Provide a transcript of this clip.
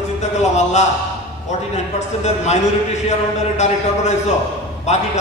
চিন্তা করলাম, আল্লাহ, 49%-এর minority share হোল্ডারের ডাইরেক্টর বানাইছো, বাকিটা।